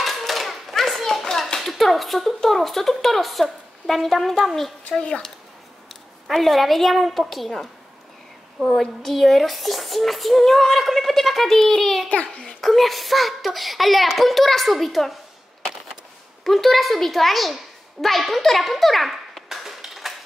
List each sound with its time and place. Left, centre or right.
0.0 s hands: centre
3.8 s a child's voice: centre
4.9 s speech: centre
6.2 s a child's voice: centre
8.6 s a child's voice: centre
12.1 s a child's voice: left
12.5 s a child's voice: centre
16.4 s a child's voice: centre
18.0 s a sound: centre